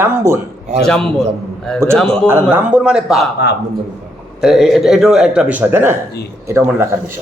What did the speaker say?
জাম্বুন। জাম্বুন। বুঝছেন তো? আর জাম্বুন মানে পাপ। এটাও একটা বিষয়, তাই না? এটাও মনে রাখার বিষয়।